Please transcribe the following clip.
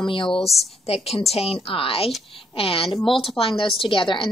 That contain I and multiplying those together, and